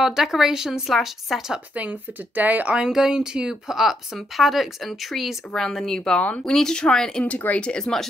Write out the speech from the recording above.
Our decoration slash setup thing for today, I'm going to put up some paddocks and trees around the new barn. We need to try and integrate it as much